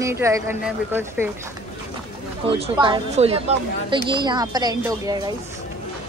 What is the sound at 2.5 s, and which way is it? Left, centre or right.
Speech, centre.